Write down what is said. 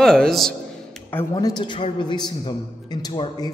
Because I wanted to try releasing them into our